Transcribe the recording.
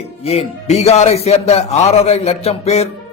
ஏன்? பீகாரை சேர்ந்த 6.5 லட்சம் பேர்.